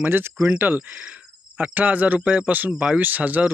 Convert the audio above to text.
म्हणजेच क्विंटल 18,000 रुपयापासून 22,000.